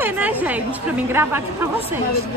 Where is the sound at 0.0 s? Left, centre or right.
Centre.